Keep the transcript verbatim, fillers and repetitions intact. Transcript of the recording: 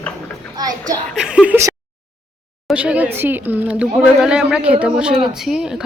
বসে গেছি দুপুরের বেলায় আমরা খেতে বসে গেছি।